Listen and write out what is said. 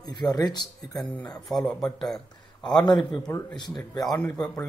If you are rich, you can follow, but ordinary people, isn't it? Ordinary people.